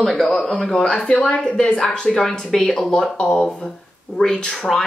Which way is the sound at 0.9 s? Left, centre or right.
Left.